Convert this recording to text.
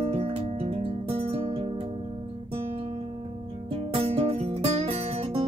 (no speech)